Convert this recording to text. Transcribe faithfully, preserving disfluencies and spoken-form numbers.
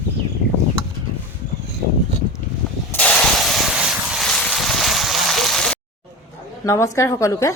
নমস্কাৰ সকলোকে।